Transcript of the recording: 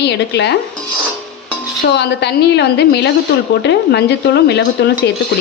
எடுக்கல. ஸோ அந்த தண்ணியில் வந்து மிளகுத்தூள் போட்டு மஞ்சத்தூளும் மிளகுத்தூளும் சேர்த்து.